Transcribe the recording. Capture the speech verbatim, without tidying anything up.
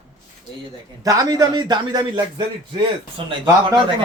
এই যে দেখেন। দামি দামি দামি দামি luxury dress. Option নাই। বাদ দেওয়ার কোনো।